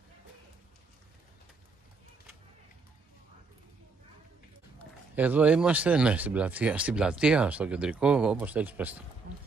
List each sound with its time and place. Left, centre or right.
5.1 s speech: centre
9.3 s boat: right